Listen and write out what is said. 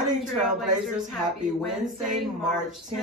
Morning, Trailblazers. Happy Wednesday, March 10th.